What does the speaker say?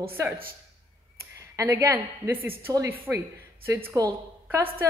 Search. And again, this is totally free. So it's called Custom.